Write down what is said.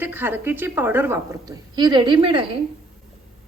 ते खारकेची पावडर वापरतोय, ही रेडीमेड आहे.